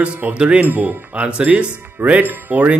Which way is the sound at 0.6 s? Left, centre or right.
Right.